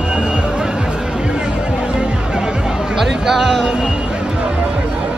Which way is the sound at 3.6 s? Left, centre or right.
Right.